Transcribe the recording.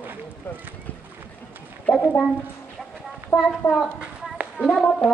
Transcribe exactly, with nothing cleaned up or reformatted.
ろくばんファースト稲本。